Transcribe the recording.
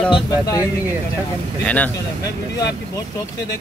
बेहतरीन, ये अच्छा काम है ना। मैं वीडियो आपकी बहुत शौक से।